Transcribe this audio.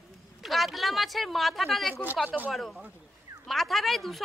কাতলা মাছের মাথাটা দেখুন কত বড়, মাথাটাই 200।